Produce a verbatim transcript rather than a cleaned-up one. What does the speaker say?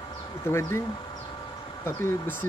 Kita welding tapi besi.